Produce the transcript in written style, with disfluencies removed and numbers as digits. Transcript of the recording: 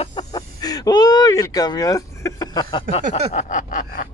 Uy, el camión.